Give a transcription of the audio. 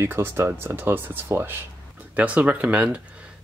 Vico studs until it sits flush. They also recommend